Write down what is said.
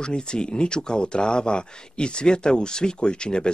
Bezbožnici niču kao trava i cvjetaju svi koji čine.